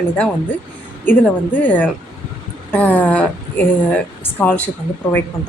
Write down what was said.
தான் வந்து இதில் வந்து ஸ்காலர்ஷிப் வந்து ப்ரொவைட் பண்ணுறாங்க.